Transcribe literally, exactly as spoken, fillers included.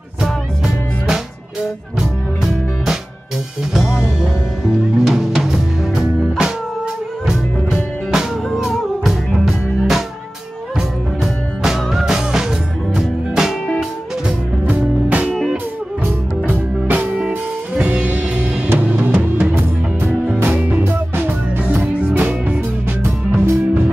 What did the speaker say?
The times we spent together, but they got away. Thinking of the way she spoke to me.